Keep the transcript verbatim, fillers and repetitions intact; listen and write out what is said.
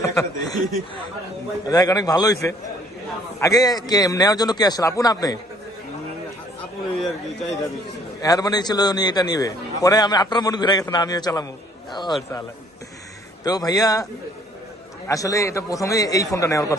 দেখ, অনেক ভালো হয়েছে। আগে কে নেওয়ার জন্য কে আসলে, আপু না আপনি? আপনি আর কি চাহিদা বেশি ছিল। এর মানে ছিল উনি এটা নিবে, পরে আমি আপনার মনে ঘুরে গেছে না আমিও চালামু। ও, চালা। তো ভাইয়া, আসলে এটা প্রথমে এই ফোনটা নেওয়ার কথা।